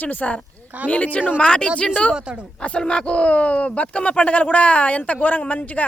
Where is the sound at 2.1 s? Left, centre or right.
Centre.